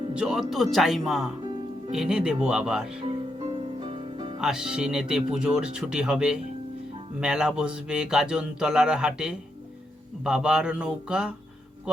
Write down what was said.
যত চাই মা এনে দেব আবার। আশ্বিনেতে পুজোর ছুটি হবে, মেলা বসবে গাজনতলার হাটে, বাবার নৌকা।